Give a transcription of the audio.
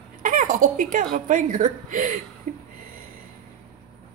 Ow, he got my finger.